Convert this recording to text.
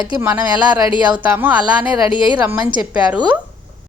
మనం ఎలా రెడీ అవుతామో అలానే రెడీ అయ్యి రమ్మని చెప్పారు.